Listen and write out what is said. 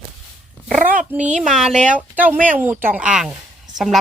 รอบนี้มาแล้วเจ้าแม่งูจงอางสำหรับ